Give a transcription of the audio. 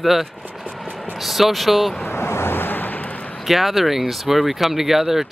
The social gatherings where we come together.